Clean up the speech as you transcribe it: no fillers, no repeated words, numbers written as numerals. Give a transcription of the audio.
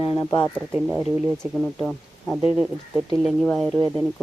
പാത്രത്തിന്റെ അരുവിൽ വെച്ചിരിക്കണം കേട്ടോ. അത് എടുത്തിട്ടില്ലെങ്കിൽ വയറുവേദനിക്കും.